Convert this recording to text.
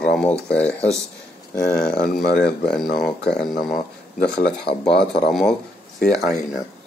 الرمل، فيحس المريض بأنه كأنما دخلت حبات رمل في عينه.